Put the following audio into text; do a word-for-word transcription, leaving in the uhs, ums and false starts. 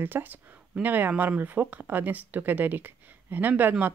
لتحت، ومني غيعمر من الفوق غادي نسدو كذلك. هنا من بعد ما.